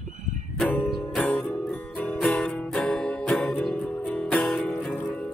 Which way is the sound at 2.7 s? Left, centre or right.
Centre.